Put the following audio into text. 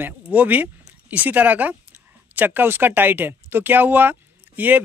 वो भी इसी तरह का चक्का उसका टाइट है। तो क्या हुआ, ये।